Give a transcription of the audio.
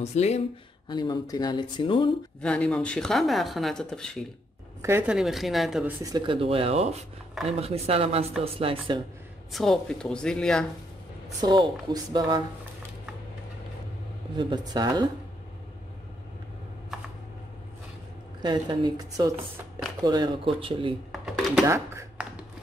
נוזלים, אני ממתינה לצינון ואני ממשיכה בהכנת התבשיל. כעת אני מכינה את הבסיס לכדורי העוף. אני מכניסה למאסטר סלייסר צרור פטרוזיליה, צרור כוסברה ובצל. כעת אני אקצוץ את כל הירקות שלי דק.